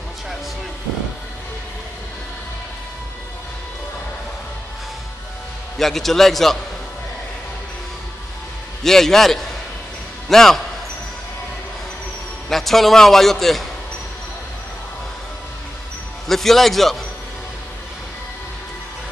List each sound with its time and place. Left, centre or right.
5.8 s a man's voice: centre
8.8 s a man's voice: centre
12.4 s a man's voice: centre
16.3 s a man's voice: centre